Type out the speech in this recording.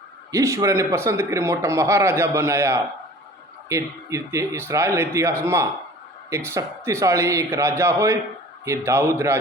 ઈશ્વરને પસંદ કરી મોટા મહારાજા બનાયા. એ રીતે ઇસરાયેલના ઇતિહાસમાં એક શક્તિશાળી એક રાજા હોય એ દાઉદ રાજા.